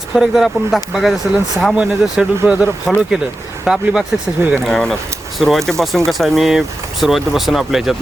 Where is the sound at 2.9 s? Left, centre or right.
Centre.